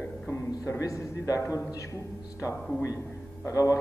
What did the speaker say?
کوم services دي، دا ټول چې کو stop کوي. هغه وخت.